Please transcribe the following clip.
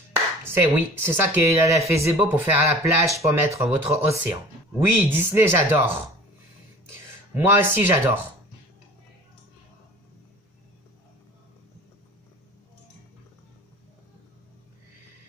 C'est oui, c'est ça qu'il a fait Zebo pour faire à la plage, pour mettre votre océan. Oui, Disney, j'adore. Moi aussi, j'adore.